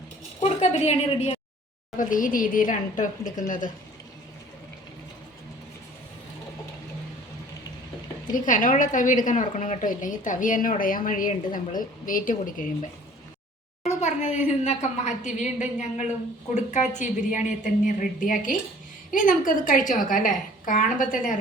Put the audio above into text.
കുടുക്ക ബിരിയാണി റെഡിയാക്കി. അപ്പോൾ ഈ രീതിയിലാണ് കേട്ടോ എടുക്കുന്നത്. ഇത്തിരി കനമുള്ള തവി എടുക്കാൻ ഓർക്കണം കേട്ടോ, ഇല്ലെങ്കിൽ തവി തന്നെ ഉടയാൻ വഴിയുണ്ട് നമ്മൾ വെയിറ്റ് കൂടി കഴിയുമ്പോൾ. നമ്മൾ പറഞ്ഞതിൽ നിന്നൊക്കെ മാറ്റി വീണ്ടും ഞങ്ങളും കുടുക്കാച്ചി ബിരിയാണിയെ തന്നെ റെഡിയാക്കി. ഇനി നമുക്കത് കഴിച്ചു നോക്കാം അല്ലേ? കാണുമ്പോൾ തന്നെ.